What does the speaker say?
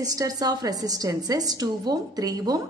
Resistors of resistances 2 ohm, 3 ohm.